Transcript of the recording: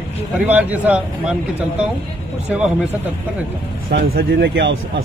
परिवार जैसा मान के चलता हूँ और सेवा हमेशा तत्पर रहता हूँ। सांसद जी ने क्या?